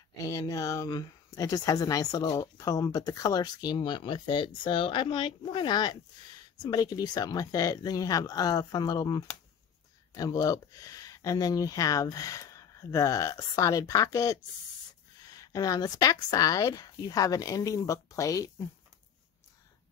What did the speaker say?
And it just has a nice little poem, but the color scheme went with it. So I'm like, why not? Somebody could do something with it. Then you have a fun little envelope. And then you have the slotted pockets. And on this back side, you have an ending book plate.